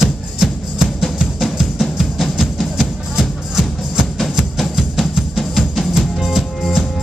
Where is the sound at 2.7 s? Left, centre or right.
Centre.